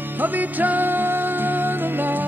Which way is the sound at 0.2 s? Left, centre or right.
Right.